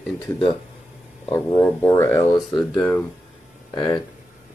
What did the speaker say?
Into the Aurora Borealis, the dome, and